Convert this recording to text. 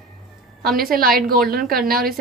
हमने इसे light golden करना है और इसे